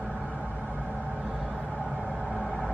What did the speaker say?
(no speech)